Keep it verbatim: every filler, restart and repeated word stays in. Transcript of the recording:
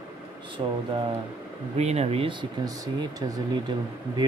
So the greeneries, you can see it has a little.